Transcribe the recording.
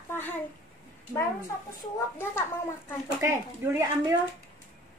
Tahan. Baru satu suap dia tak mau makan. Oke, Julia ambil.